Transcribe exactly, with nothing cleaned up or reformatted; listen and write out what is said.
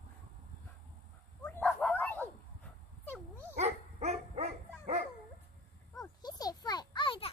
What is flying? The wing. Oh, he said fly. Oh, that.